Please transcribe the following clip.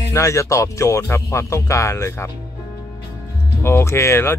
น่าจะตอบโจทย์ครับความต้องการเลยครับ โอเคแล้ว